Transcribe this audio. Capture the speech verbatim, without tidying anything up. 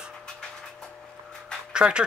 Tractor.